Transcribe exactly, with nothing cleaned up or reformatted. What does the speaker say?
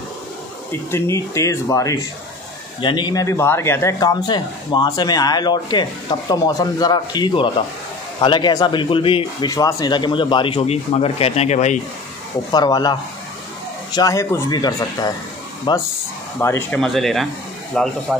इतनी तेज़ बारिश, यानी कि मैं अभी बाहर गया था एक काम से, वहाँ से मैं आया लौट के, तब तो मौसम ज़रा ठीक हो रहा था। हालांकि ऐसा बिल्कुल भी विश्वास नहीं था कि मुझे बारिश होगी, मगर कहते हैं कि भाई ऊपर वाला चाहे कुछ भी कर सकता है। बस बारिश के मज़े ले रहे हैं फिलहाल तो सारे।